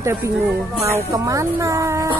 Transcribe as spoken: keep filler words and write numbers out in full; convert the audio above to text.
Udah bingung mau kemana.